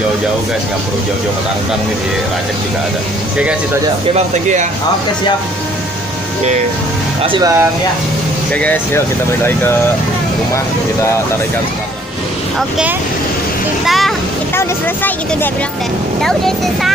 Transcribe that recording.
Jauh-jauh guys, nggak perlu jauh-jauh ke Tangerang nih, di Rajeg juga ada. Oke guys, itu aja. Oke bang, thank you ya. Oke, siap. Oke, makasih bang. Ya. Oke guys, yuk kita balik lagi ke rumah, kita tarik ikan Sumatera. Oke, kita udah selesai gitu dia bilang deh. Udah selesai.